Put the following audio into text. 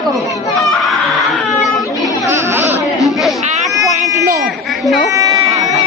8.9। 9।